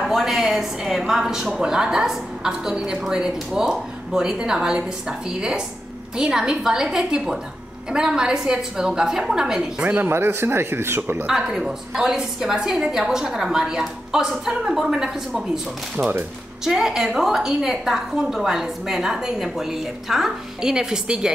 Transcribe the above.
Αγώνες μαύρης σοκολάτας, αυτό είναι προαιρετικό. Μπορείτε να βάλετε σταφίδες ή να μην βάλετε τίποτα. Εμένα μου αρέσει έτσι με τον καφέ μου να μην έχει. Εμένα μου αρέσει να έχει τη σοκολάτα. Ακριβώς. Όλη η συσκευασία είναι 200 γραμμάρια. Όσοι θέλουμε μπορούμε να χρησιμοποιήσουμε. Ωραία. Και εδώ είναι τα χοντροαλεσμένα, δεν είναι πολύ λεπτά. Είναι φιστίκια.